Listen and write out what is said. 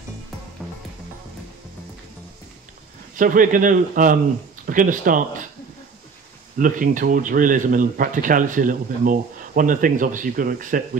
So if we're going to start looking towards realism and practicality a little bit more, one of the things obviously you've got to accept